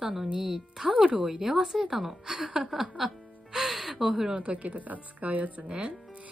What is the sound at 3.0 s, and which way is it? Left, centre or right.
Speech, centre.